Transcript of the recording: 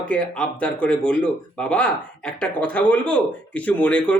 আবদার করে বলল, বাবা একটা কথা বলবো, কিছু মনে করবে?